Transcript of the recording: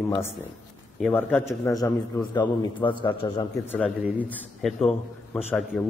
մասն է եւ առկա ճգնաժամից դուրս գալու միտված կարճաժամկետ ծրագրերից հետո մշակելու։